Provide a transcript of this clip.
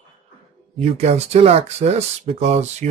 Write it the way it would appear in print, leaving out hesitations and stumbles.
You can still access because you